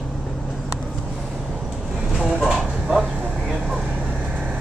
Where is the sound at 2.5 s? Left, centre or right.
Centre.